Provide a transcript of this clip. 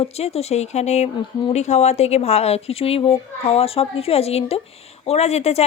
হচ্ছে, তো সেইখানে মুড়ি খাওয়া থেকে খিচুড়ি ভোগ খাওয়া সব কিছু আছে, কিন্তু ওরা যেতে চায়।